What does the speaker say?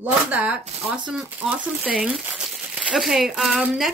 Love that. Awesome, awesome thing. Okay, next.